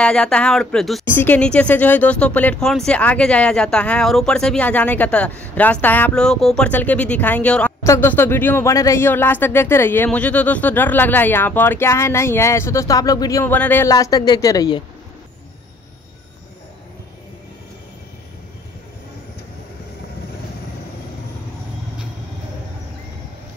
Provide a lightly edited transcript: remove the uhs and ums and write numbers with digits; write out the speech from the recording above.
जाता है और दूसरी के नीचे से जो है दोस्तों प्लेटफॉर्म से आगे जाया जाता है और ऊपर से भी आ जाने का रास्ता है। आप लोगों को ऊपर चल के भी दिखाएंगे। और अब तक दोस्तों वीडियो में बने रहिए और लास्ट तक देखते रहिए। मुझे तो दोस्तों डर लग रहा है यहाँ पर क्या है नहीं है। सो दोस्तों आप लोग वीडियो में बने रहिए, लास्ट तक देखते रहिए।